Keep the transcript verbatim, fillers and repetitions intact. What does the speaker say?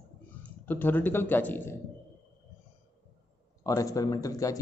तो थ्योरेटिकल क्या चीज़ है और एक्सपेरिमेंटल क्या चीज़।